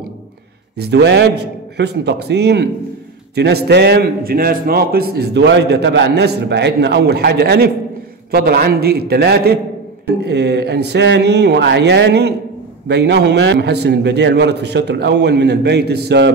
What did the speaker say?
ازدواج، حسن تقسيم، جناس تام، جناس ناقص، ازدواج ده تبع النثر. بعدنا أول حاجة ألف، اتفضل عندي الثلاثة أنساني وأعياني بينهما محسن البديع الورد في الشطر الأول من البيت السابق.